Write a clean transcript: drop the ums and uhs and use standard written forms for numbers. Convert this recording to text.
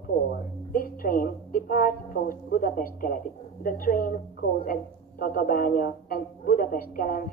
4. This train departs for Budapest Keleti. The train calls at Tatabánya and Budapest Kelenföld.